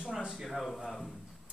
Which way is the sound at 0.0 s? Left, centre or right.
Centre.